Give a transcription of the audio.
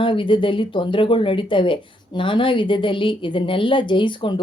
ವಿಧದಲ್ಲಿ ತೊಂದರೆಗಳು ನಡೀತವೆ, ನಾನಾ ವಿಧದಲ್ಲಿ ಇದನ್ನೆಲ್ಲ ಜಯಿಸ್ಕೊಂಡು.